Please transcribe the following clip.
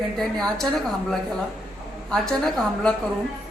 त्यांनी अचानक हमला केला. अचानक हमला करून.